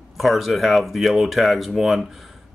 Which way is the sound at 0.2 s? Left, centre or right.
Centre.